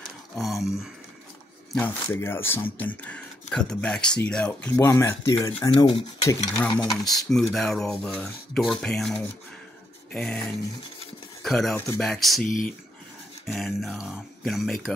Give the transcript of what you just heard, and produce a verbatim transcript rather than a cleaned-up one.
Um, I'll figure out something. Cut the back seat out. 'Cause what I'm gonna have to do, I, I know take a Dremel and smooth out all the door panel and cut out the back seat, and uh, gonna make a